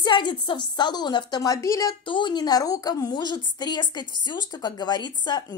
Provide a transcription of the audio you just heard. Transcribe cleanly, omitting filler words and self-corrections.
Сядется в салон автомобиля, то ненароком может стрескать все, что, как говорится,